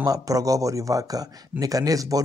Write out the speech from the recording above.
проговори вака: нека не зборува.